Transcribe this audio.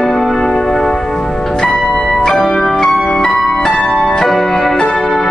(no speech)